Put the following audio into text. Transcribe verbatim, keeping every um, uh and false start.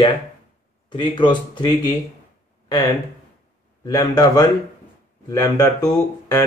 है three cross three की, and lambda one, lambda two and.